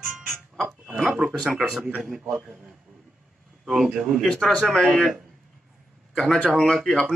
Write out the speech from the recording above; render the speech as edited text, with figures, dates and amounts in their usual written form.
आप अपना प्रोफेशन कर सकते हैं। तो इस तरह से मैं ये कहना चाहूँगा कि अपने।